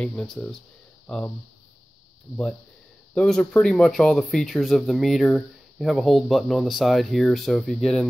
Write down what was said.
Maintenance is. But those are pretty much all the features of the meter. You have a hold button on the side here, so if you get in